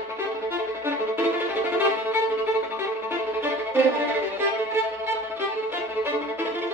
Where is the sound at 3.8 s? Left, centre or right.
Right.